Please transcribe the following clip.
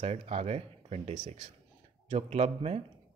Side आ गए 26। जो club में।